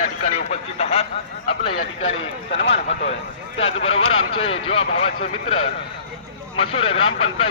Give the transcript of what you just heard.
या ठिकाणी उपस्थित आहात, आपलं या ठिकाणी सन्मान होतोय. त्याचबरोबर आमचे जीवाभावाचे मित्र मसूर ग्रामपंचायत.